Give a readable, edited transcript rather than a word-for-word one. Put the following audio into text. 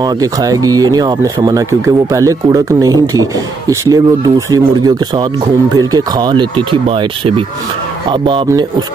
आके खाएगी, ये नहीं आपने समझना, क्योंकि वो पहले कुड़क नहीं थी, इसलिए वो दूसरी मुर्गियों के साथ घूम फिर के खा लेती थी बाहर से भी। अब आपने उस।